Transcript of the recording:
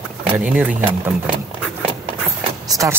Dan ini ringan teman-teman. Start.